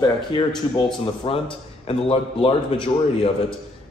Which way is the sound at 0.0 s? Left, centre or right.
Centre.